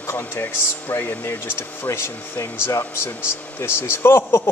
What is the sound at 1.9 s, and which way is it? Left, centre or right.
A man's voice, left.